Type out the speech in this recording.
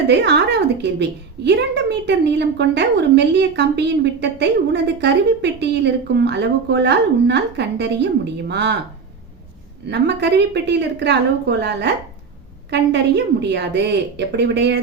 ஆறாவது கேள்வி, 2 மீட்டர் நீளம் கொண்ட ஒரு மெல்லிய கம்பியின் விட்டத்தை உனது கருவி பெட்டியில் இருக்கும் அளவுகோலால் உன்னால் கண்டறிய முடியுமா? நம்ம கருவி பெட்டியில் இருக்கிற அளவுகோலால கண்டறிய முடியாது. எப்படி விடை?